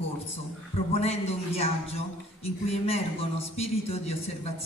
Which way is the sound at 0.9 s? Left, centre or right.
Centre.